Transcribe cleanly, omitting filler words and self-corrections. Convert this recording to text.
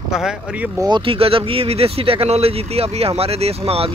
है। और ये बहुत ही गजब की ये विदेशी टेक्नोलॉजी थी, अभी हमारे देश में आ गई।